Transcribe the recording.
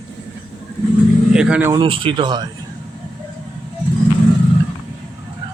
এখানে অনুষ্ঠিত হয়।